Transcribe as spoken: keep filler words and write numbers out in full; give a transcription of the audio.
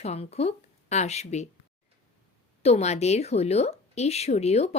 সংখ্যক আসবে। তোমাদের হলো ঈশ্বরীয়।